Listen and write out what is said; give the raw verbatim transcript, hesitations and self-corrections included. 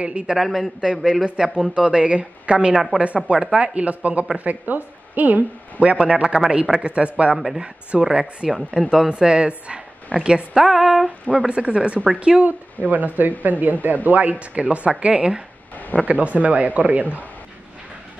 Literalmente Belu esté a punto de caminar por esa puerta y los pongo perfectos. Y voy a poner la cámara ahí para que ustedes puedan ver su reacción. Entonces, aquí está. Me parece que se ve súper cute. Y bueno, estoy pendiente a Dwight, que lo saqué, para que no se me vaya corriendo.